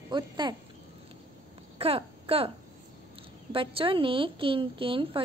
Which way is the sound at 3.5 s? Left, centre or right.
Right.